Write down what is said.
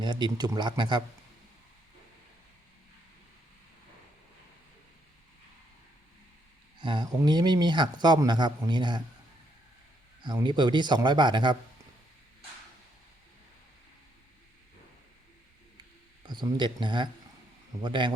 เนื้อดินจุ่มรักนะครับ องค์นี้ไม่มีหักซ่อมนะครับองค์นี้นะฮะ องค์นี้เปิดไว้ที่200 บาทนะครับ พระสมเด็จนะฮะ หลวงพ่อแดง